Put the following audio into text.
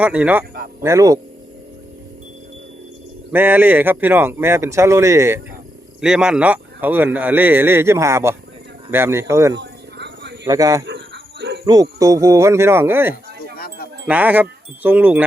นี่เนาะแม่ลูก แม่เล่ครับพี่น้องแม่เป็นชาโลเล่ เล่มันเนาะเขาเอิ้นเล่25บ่ แบบนี้เขาเอิ้น แล้วก็ ลูกตัวผู้เพิ่นพี่น้องเอ้ย ลูกงามครับ หนาครับทรงลูกหนา